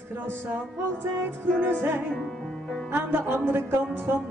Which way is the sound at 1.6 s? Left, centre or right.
Right.